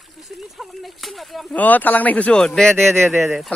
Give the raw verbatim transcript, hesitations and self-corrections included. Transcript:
अ थालांनायखौसो। दे दे दे दे दे।